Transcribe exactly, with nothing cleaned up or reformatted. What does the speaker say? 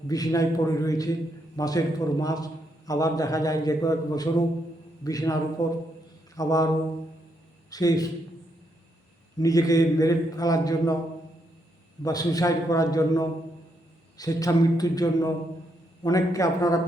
বিছানায় পড়ে রয়েছে মাসের পর মাস। আবার দেখা যায় যে কয়েক বছরও বিছানার উপর। আবারও সে নিজেকে মেরে ফেলার জন্য বা সুইসাইড করার জন্য, স্বেচ্ছা মৃত্যুর জন্য অনেককে আপনারা।